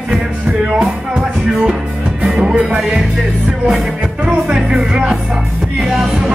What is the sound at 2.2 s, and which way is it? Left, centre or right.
Music, centre.